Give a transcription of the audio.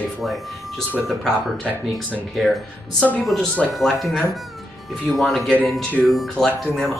Safely, just with the proper techniques and care. Some people just like collecting them. If you want to get into collecting them,